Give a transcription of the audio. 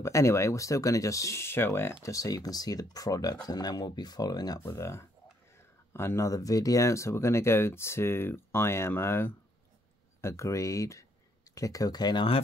But anyway, we're still going to just show it just so you can see the product, and then we'll be following up with another video. So we're going to go to IMO, agreed, click OK. Now I have